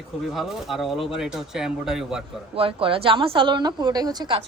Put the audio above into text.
খুবই ভালো। আর all over এটা হচ্ছে এমব্রয়ডারি ওয়ার্ক করা। ওয়ার্ক করা, জামা সালোয়ার না পুরোটাই হচ্ছে কাজ।